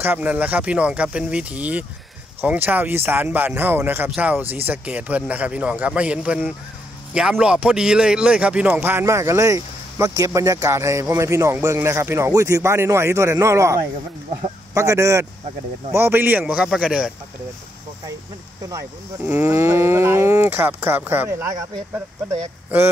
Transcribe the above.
ครับ นั่นแหละครับพี่น้องครับ เป็นวิถีของชาวอีสานบ้านเฮานะครับ ชาวศรีสะเกษเพิ่นนะครับ พี่น้องครับ มาเห็นเพิ่นยามลอบพอดีเลยครับพี่น้อง ผ่านมาก็เลยมาเก็บบรรยากาศให้พ่อแม่พี่น้องเบิ่งนะครับ พี่น้อง อุ้ย ถืกปลาน้อยๆ ที่ตัวนั้นเนาะ ลอบ น้อยก็มัน ปลากระเดิด ปลากระเดิดน้อย บ่เอาไปเลี้ยงบ่ครับ ปลากระเดิด ปลากระเดิดบ่ไกล มันตัวน้อย มัน ครับ ครับ ครับ บ่ได้หลายครับ ไปเฮ็ดปลาแดก เอ